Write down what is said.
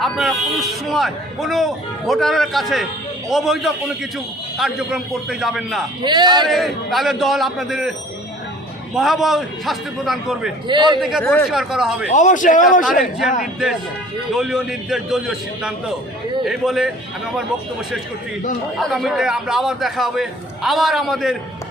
আপনারা কোনো সময় কোনো ভোটারের কাছে অবৈধ কোনো কিছু কার্যক্রম করতে যাবেন না, তাহলে দল আপনাদের ভয়াবহ শাস্তি প্রদান করবে, দল থেকে বহিষ্কার করা হবে। অবশ্যই, অবশ্যই। এটা তারেক জিয়ার নির্দেশ, দলীয় নির্দেশ, দলীয় সিদ্ধান্ত। এই বলে আমি আমার বক্তব্য শেষ করছি। আগামীতে আমরা আবার দেখা হবে, আবার আমাদের।